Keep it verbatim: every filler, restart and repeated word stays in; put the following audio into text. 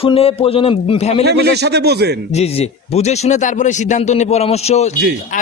শুনে প্রয়োজনে ফ্যামিলি ফ্যামিলির সাথে বোঝেন। জি জি, বুঝে শুনে তারপরে সিদ্ধান্ত নিয়ে পরামর্শ। জি।